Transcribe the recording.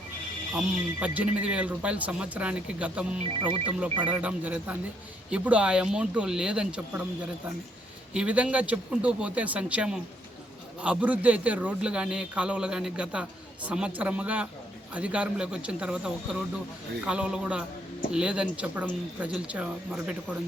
18,000 రూపాయలు సంవత్సరానికి గతం ప్రభుత్వంలో పడడం జరుగుతుంది. ఇప్పుడు ఆ అమౌంట్ లేదని చెప్పడం జరుగుతుంది. ఈ విధంగా చెప్పుకుంటూ పోతే సంక్షేమం, అభివృద్ధి అయితే రోడ్లు కానీ కాలువలు కానీ గత సంవత్సరముగా అధికారంలోకి వచ్చిన తర్వాత ఒక్క రోడ్డు కాలువలు కూడా లేదని చెప్పడం ప్రజలు మొరపెట్టుకోవడం.